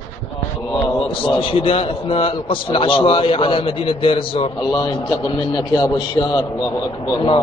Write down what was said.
الله أكبر. استشهد أثناء القصف العشوائي على مدينة دير الزور. الله ينتقم منك يا بشار. الله أكبر.